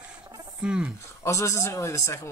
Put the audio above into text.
Also, this isn't really the second